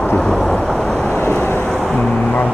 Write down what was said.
っていうふうに。